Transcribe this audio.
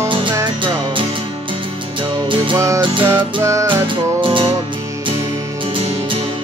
On that cross, you know it was the blood for me.